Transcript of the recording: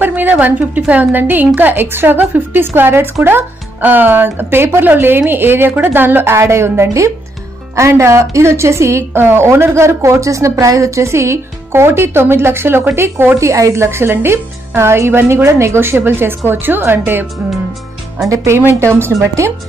మీద 155 ఉందండి. ఇంకా ఎక్స్ట్రాగా 50 స్క్వేర్ యార్డ్స్ కూడా పేపర్ లో లేని ఏరియా కూడా దానిలో యాడ్ అయి ఉందండి. అండ్ ఇది వచ్చేసి ఓనర్ గారు కోట్ చేసిన ప్రైస్ వచ్చేసి 1,09,00,000 ఒకటి, 1,05,00,000 అండి. ఇవన్నీ కూడా నెగోషియబుల్ చేసుకోవచ్చు, అంటే పేమెంట్ టర్మ్స్ ని బట్టి.